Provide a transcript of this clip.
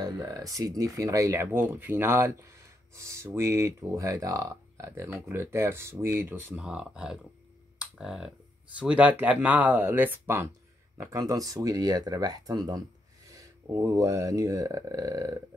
سيدني فين غيلعبوا ال finale، السويد وهذا l'Angleterre، السويد واسمها هادو. السويد غتلعب مع l'Espagne، أنا كنظن السويد هي تربح تنظن. و.